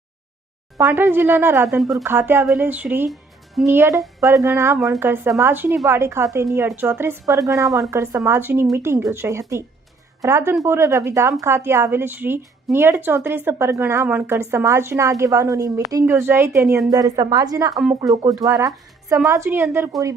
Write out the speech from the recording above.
પાટણ જિલ્લાના રાધનપુર ખાતે આવેલ શ્રી નિયડ પરગણા વણકર સમાજની વાડી ખાતે નિયડ 34 પરગણા વણકર સમાજની મિટિંગ યોજાઈ હતી. રાધનપુર રવિધામ ખાતે આવેલ શ્રી નિયડ 34 પરગણા વણકર સમાજના આગેવાનોની મિટિંગ યોજાઈ. તેની અંદર સમાજના અમુક લોકો દ્વારા સમાજની અંદર કોરી